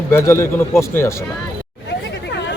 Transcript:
ভেজালের কোনো প্রশ্নই আসে না।